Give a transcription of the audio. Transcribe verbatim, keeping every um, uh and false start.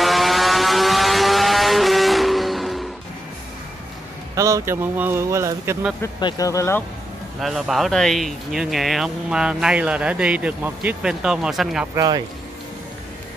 Hello, chào mừng mọi người quay lại với kênh Matrix Biker Vlog. Lại là Bảo đây. Như ngày hôm nay là đã đi được một chiếc Vento màu xanh ngọc rồi.